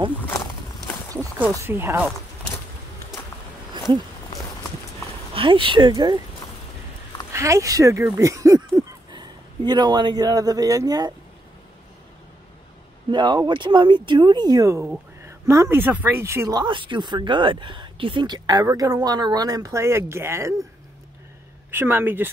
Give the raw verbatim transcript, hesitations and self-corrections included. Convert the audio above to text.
Let's go see how. Hi, sugar. Hi, sugar bean. You don't want to get out of the van yet? No? What did Mommy do to you? Mommy's afraid she lost you for good. Do you think you're ever going to want to run and play again? Should Mommy just